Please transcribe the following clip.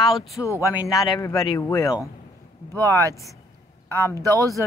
How to, I mean, not everybody will, but those of